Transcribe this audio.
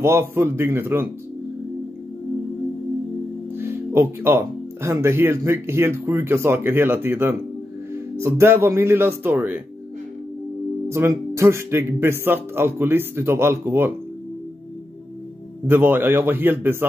Var full dygnet runt. Och ja, hände helt, helt sjuka saker hela tiden. Så där var min lilla story. Som en törstig, besatt alkoholist utav alkohol. Jag var helt besatt.